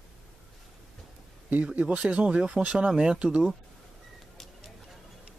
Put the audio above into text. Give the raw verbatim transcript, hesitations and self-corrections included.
E, e vocês vão ver o funcionamento do